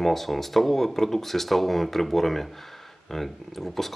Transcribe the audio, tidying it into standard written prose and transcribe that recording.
Занимался он столовой продукцией, столовыми приборами. Выпускал.